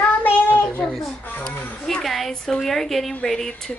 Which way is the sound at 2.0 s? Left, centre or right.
Centre.